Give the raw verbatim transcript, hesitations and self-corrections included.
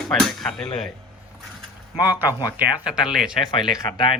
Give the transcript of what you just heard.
ฝอยเหล็กขัดได้เลย หม้อกับหัวแก๊สสแตนเลสใช้ฝอยเหล็กขัดได้